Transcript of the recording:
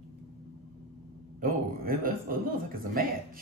Oh, it looks like it's a match.